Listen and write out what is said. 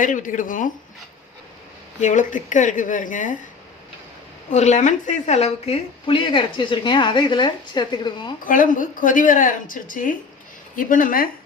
விட்டுக்கிடுவோம். எவ்வளோ திக்காக இருக்குது பாருங்க. ஒரு லெமன் சைஸ் அளவுக்கு புளியை கரைச்சி வச்சுருக்கேன், அதை இதில் சேர்த்துக்கிடுவோம். குழம்பு கொதி வர ஆரம்பிச்சிருச்சு. இப்போ நம்ம